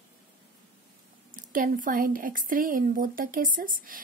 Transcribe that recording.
Can find x3 in both the cases.